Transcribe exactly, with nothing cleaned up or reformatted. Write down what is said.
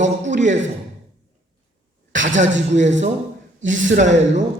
옆구리에서 가자지구에서 이스라엘로.